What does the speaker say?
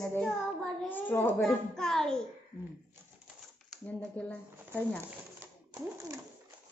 Strawberry. തക്കാളി. ഇനി എന്തൊക്കെയുള്ള കഴിഞ്ഞാ?